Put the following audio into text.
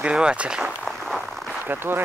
Нагреватель, который